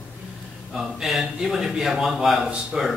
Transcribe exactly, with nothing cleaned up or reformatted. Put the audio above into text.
Um, and even if we have one vial of sperm,